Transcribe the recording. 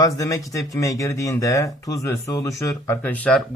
Gaz demek ki tepkimeye girdiğinde tuz ve su oluşur. Arkadaşlar.